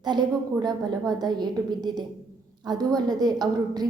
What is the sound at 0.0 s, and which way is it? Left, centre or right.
A woman's voice, centre.